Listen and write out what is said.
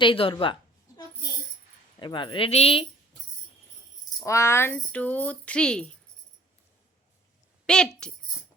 ধরবা। এবার রেডি, 1 2 3, পেট।